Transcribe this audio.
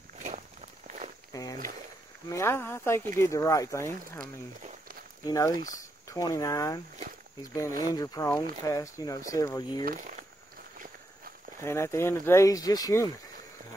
And, I mean, I think he did the right thing. I mean, you know, he's 29. He's been injury prone the past, you know, several years. And at the end of the day, he's just human.